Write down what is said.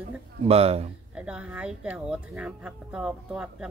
បាទ ហើយដល់ហើយចេះរកថ្នាំផឹកបន្តបន្ទាប់ចឹង។